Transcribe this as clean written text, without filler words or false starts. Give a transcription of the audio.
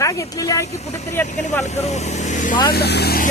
का घेतलेली आहे की कुठेतरी या ठिकाणी बाल.